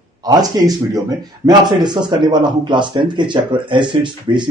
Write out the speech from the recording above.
आज के इस वीडियो में मैं आपसे डिस्कस करने वाला हूं क्लास 10th के chapter acids, bases.